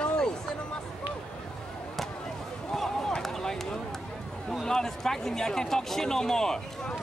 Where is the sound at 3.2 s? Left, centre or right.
Centre.